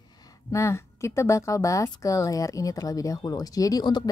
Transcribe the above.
Nah, kita bakal bahas ke layer ini terlebih dahulu. Jadi untuk